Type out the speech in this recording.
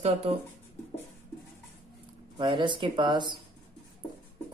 का तो वायरस के पास।